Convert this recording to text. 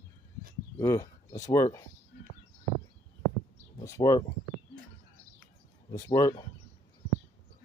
Good. Let's work. Let's work. Let's work.